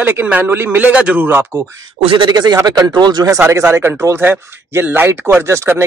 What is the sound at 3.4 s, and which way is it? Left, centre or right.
Speech, right.